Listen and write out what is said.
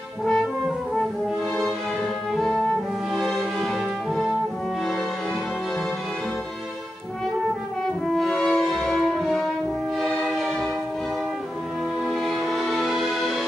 (no speech)